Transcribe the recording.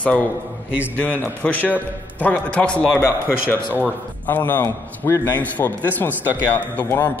So he's doing a push-up. It talks a lot about push-ups, or I don't know, it's weird names for it, but this one stuck out, the one-arm